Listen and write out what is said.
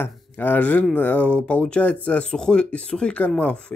Получается, из сухих кормов.